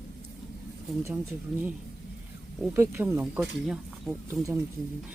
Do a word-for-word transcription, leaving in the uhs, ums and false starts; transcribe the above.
농장주분이 오백 평 넘거든요. 농장주분.